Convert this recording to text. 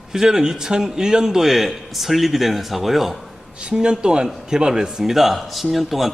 휴젤은 2001년도에 설립이 된 회사고요. 10년 동안 개발을 했습니다. 10년 동안.